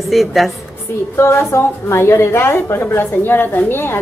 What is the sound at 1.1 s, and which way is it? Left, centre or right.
A woman's voice, left.